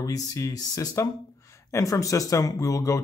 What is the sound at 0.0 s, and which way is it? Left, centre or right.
Speech, left.